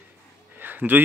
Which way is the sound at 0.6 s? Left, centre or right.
Right.